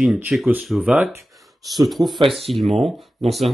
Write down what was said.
Tchécoslovaque se trouve facilement dans un